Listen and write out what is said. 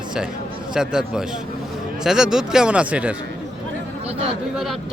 চাই 4 দাঁত বয়স। চাচা, দুধ কেমন আছে এটার?